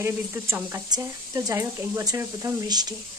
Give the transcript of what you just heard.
বিদ্যুৎ চমকাচ্ছে। তো যাই হোক, এই বছরের প্রথম বৃষ্টি।